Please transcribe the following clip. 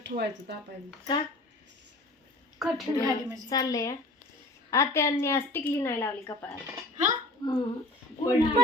ठेवायचं तापायचं. का? कठीण. चाललंय. आत्यांनी आज टिकली नाही लावली कपाळाला. हा.